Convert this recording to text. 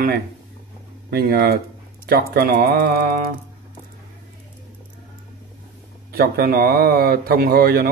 Này mình chọc cho nó thông hơi cho nó.